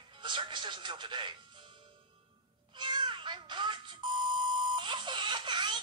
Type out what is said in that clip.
The circus isn't till today. I want to.